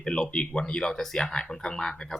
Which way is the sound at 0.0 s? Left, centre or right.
Centre.